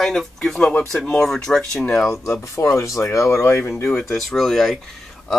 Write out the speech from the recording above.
Kind of gives my website more of a direction now. Before I was just like, oh, what do I even do with this, really? I